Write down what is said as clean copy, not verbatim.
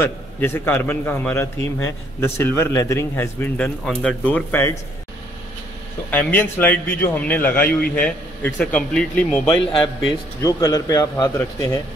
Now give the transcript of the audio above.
जैसे कार्बन का हमारा थीम है, the silver leathering has been done on the door pads. तो एम्बियंस लाइट भी जो हमने लगाई हुई है, it's a completely mobile app based. जो कलर पे आप हाथ रखते हैं।